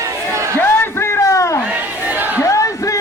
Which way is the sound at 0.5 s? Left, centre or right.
Left.